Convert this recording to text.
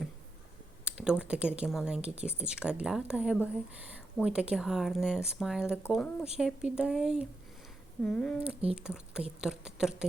Тортики такі маленькі тістечка для тебе. Ой, таке гарне смайликом. Happy day. І торти, торти, торти.